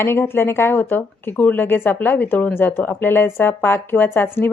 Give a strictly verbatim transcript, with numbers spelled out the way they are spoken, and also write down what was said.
पाणी घातल्याने काय होतं की गूळ लगेच आपला वितळून जातो. आपल्याला याचा पाक किंवा चाचणी.